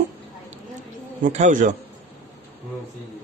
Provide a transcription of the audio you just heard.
ମୁଁ ଖାଉଛ?